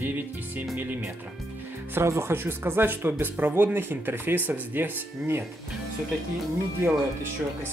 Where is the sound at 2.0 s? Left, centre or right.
Right.